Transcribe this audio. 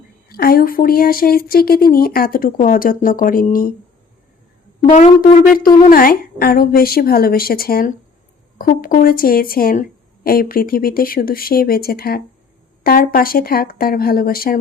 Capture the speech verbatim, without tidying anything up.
আয়ু ফুরিয়ে আসা স্ত্রীকে তিনি এতটুকু অযত্ন করেননি, বরং পূর্বের তুলনায় আরও বেশি ভালোবেসেছেন। খুব করে চেয়েছেন এই পৃথিবীতে শুধু সে বেঁচে থাক, তার পাশে থাক তার ভালোবাসার।